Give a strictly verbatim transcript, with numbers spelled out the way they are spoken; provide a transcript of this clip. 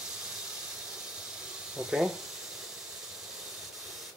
Okay.